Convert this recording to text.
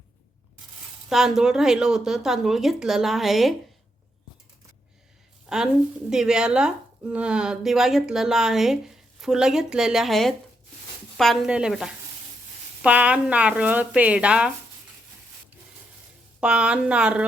तांदूळ राहिलं होतं, तांदूळ घेतलेला आहे आणि दिव्याला दिवा घेतलेला आहे, फुलं घेतलेले आहेत, पान लेले बेटा, पान, नारळ, पेढा, पान, नारळ.